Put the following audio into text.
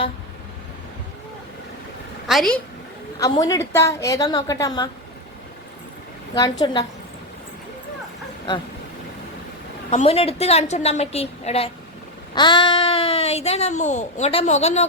അരി അമ്മൂനെടുത്താ ഏതാ നോക്കട്ടെ, അമ്മ കാണിച്ചുണ്ടാ. ആ, അമ്മൂനെടുത്ത് കാണിച്ചുണ്ട അമ്മക്ക്. എവിടെ? ആ, ഇതാണ് അമ്മു. ഇങ്ങോട്ടാ മുഖം.